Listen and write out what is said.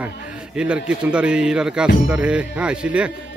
ये लड़की सुंदर है, ये लड़का सुंदर है, हाँ, इसीलिए।